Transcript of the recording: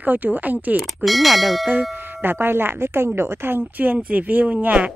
Cô chú anh chị, quý nhà đầu tư đã quay lại với kênh Đỗ Thanh chuyên review nhà.